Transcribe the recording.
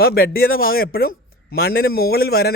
അപ്പോൾ ബഡ് ചെയ്ത ഭാഗം എപ്പോഴും മണ്ണിന് മുകളിൽ വരാൻ.